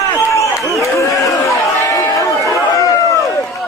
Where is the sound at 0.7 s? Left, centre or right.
Left.